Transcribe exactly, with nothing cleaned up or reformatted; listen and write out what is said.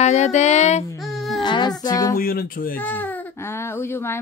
돼. 음, 지금, 알았어. 지금 우유는 줘야지. 아, 우유 많이.